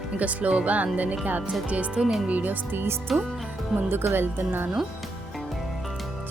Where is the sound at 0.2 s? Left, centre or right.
Right.